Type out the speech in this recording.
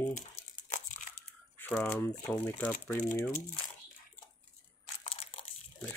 From Tomica Premium.